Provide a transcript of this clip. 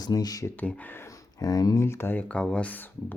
Знищити міль, та, яка у вас.